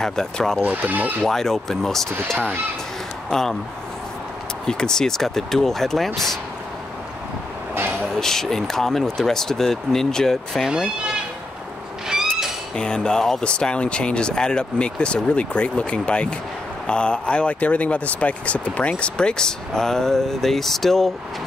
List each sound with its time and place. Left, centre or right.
0.0 s speech: centre
0.6 s speech: right
1.2 s speech: centre
4.6 s speech: centre
8.2 s speech: centre
10.6 s speech: centre
12.1 s a sound: centre
12.7 s speech: centre